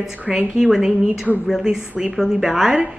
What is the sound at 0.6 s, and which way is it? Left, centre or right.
A woman's voice, centre.